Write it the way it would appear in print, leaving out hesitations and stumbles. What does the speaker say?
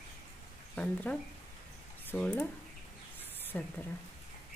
15, 16, 17।